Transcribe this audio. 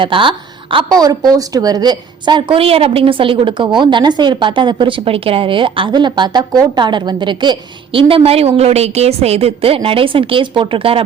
தான் அப்போ ஒரு போஸ்ட் வருது. சார் கொரியர் அப்படின்னு சொல்லி கொடுக்கவும் தனசேகர் பார்த்தா அதை பிரிச்சு படிக்கிறாரு. அதுல பார்த்தா கோர்ட் ஆர்டர் வந்திருக்கு. இந்த மாதிரி உங்களுடைய கேஸை எதிர்த்து நடேசன் கேஸ் போட்டிருக்காரு.